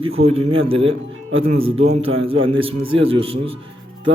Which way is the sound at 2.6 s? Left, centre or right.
Right.